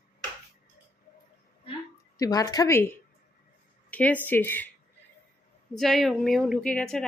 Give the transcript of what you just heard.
তুই ভাত খাবি? খেয়ে এসছিস? যাই হোক, মেয়েও ঢুকে গেছে।